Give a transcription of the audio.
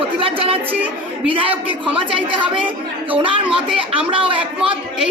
প্রতিবাদ জানাচ্ছি। বিধায়ককে ক্ষমা চাইতে হবে, ওনার মতে আমরাও একমত। এই।